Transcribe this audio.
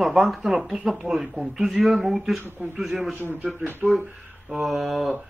Банката, напусна поради контузия, много тежка контузия имаше момчето и той.